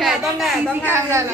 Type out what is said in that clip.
దొంగ దొంగ.